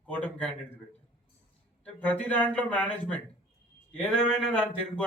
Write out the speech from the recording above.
కూటమి క్యాండిడేట్ పెట్టారు. అంటే ప్రతి దాంట్లో మేనేజ్మెంట్ ఏదేమైనా దాన్ని తిరిగి.